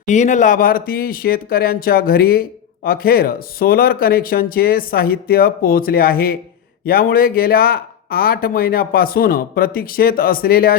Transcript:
तीन लाभार्थी शेतकऱ्यांच्या घरी अखेर सोलर कनेक्शनचे साहित्य पोहोचले आहे. यामुळे गेल्या 8 महिन्यापासून प्रतीक्षेत असलेल्या.